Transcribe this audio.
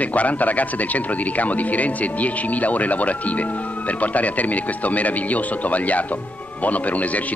40 ragazze del centro di ricamo di Firenze e 10.000 ore lavorative per portare a termine questo meraviglioso tovagliato, buono per un esercito.